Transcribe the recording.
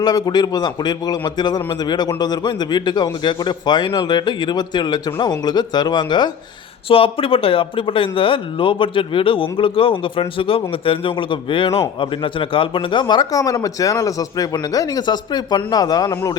ஃபுல்லாகவே குடியிருப்பு தான். குடியிருப்புகளுக்கு மத்தியில் தான் நம்ம இந்த வீடை கொண்டு வந்திருக்கோம். இந்த வீட்டுக்கு அவங்க கேட்கக்கூடிய ஃபைனல் ரேட்டு 27 லட்சம்னா உங்களுக்கு தருவாங்க. ஸோ அப்படிப்பட்ட இந்த லோ பட்ஜெட் வீடு உங்களுக்கோ உங்கள் ஃப்ரெண்ட்ஸுக்கோ உங்கள் தெரிஞ்சவங்களுக்கோ வேணும் அப்படின்னாச்சுன்னா கால் பண்ணுங்கள். மறக்காமல் நம்ம சேனலை சப்ஸ்கிரைப் பண்ணுங்கள். நீங்கள் சப்ஸ்கிரைப் பண்ணாதான் நம்மளுடைய